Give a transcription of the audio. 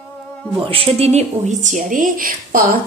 বর্ষা দিনে ওই চেয়ারে পা।